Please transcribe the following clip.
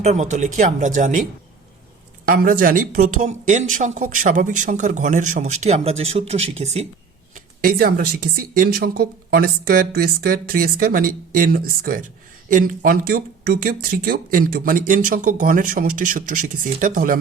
মতো লিখি। আমরা জানি প্রথম এন সংখ্যক স্বাভাবিক সংখ্যার ঘনের সমষ্টি, আমরা যে সূত্র শিখেছি, এই যে আমরা শিখেছি এন সংখ্যক one square, two square, three square, মানে n square, n one cube, two cube, three cube, n cube, মানে এন সংখ্যক ঘনের সমষ্টির সূত্র শিখেছি এটা। তাহলে।